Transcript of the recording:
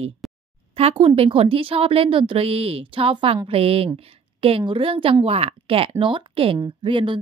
ถ้าคุณเป็นคนที่ชอบเล่นดนตรี ชอบฟังเพลง เก่งเรื่องจังหวะ แกะโน้ตเก่ง เรียนดน